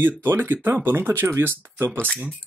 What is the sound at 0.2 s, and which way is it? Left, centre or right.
Speech, right.